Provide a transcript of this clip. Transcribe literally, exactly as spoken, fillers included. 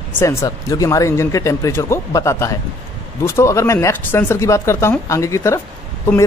Sensor, जो कि हमारे इंजन के टेम्परेचर को बताता है। दोस्तों अगर मैं नेक्स्ट सेंसर की बात करता हूं आगे की तरफ, तो मेरा